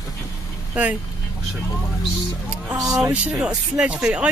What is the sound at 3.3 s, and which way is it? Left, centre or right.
Speech, centre.